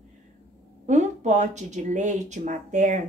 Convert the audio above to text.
Um pote de leite materno.